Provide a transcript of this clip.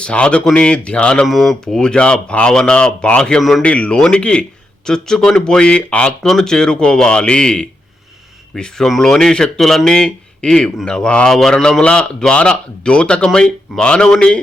సాధకుని ధ్యానము, పూజ, భావన బాహ్యం నుండి లోనికి చొచ్చుకొని పోయి ఆత్మను చేరుకోవాలి. విశ్వంలోని శక్తులన్నీ ఈ నవావరణముల ద్వారా ద్యోతకమై మానవుని